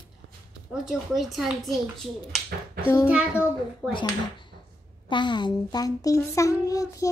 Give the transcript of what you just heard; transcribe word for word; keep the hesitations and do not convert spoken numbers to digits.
我只会唱这句，其他都不会。我想看，淡淡的三月天。